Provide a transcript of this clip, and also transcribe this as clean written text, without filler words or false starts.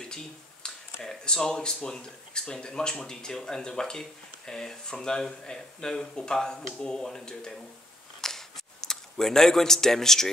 It's all explained in much more detail in the wiki. From now we'll go on and do a demo. We're now going to demonstrate.